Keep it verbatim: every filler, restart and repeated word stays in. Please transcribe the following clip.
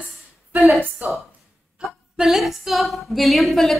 Phillips curve. अब Phillips curve, William Phillips.